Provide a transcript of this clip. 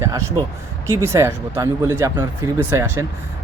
আসবো, কী বিষয়ে আসবো? তো আমি বলি যে আপনার ফ্রি ভিসায় আসেন।